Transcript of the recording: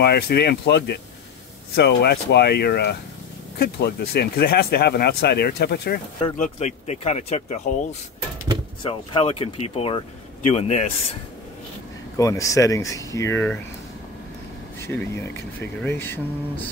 Wire, see, they unplugged it. So that's why you're could plug this in, because it has to have an outside air temperature. It looks like they kind of took the holes. So Pelican people are doing this. Go into settings here. Should be unit configurations.